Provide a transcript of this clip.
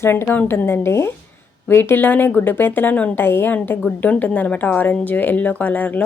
డిఫరెంట్గా ఉంటుందండి. వీటిల్లోనే గుడ్డు పీతలను ఉంటాయి. అంటే గుడ్డు ఉంటుంది అనమాట, ఆరెంజ్ ఎల్లో కలర్లో.